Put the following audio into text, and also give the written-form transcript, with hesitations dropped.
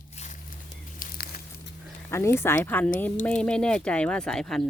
อันนี้สายพันธุ์นี้ไม่แน่ใจว่าสายพันธุ์